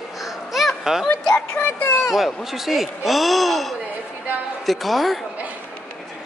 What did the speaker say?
Yeah, Huh? What? What you see? The car?